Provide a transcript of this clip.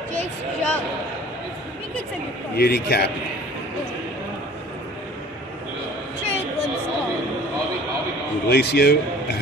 Jace Jung. You could send your card. Yeti Cappy. Trade Lipscomb. Glacio.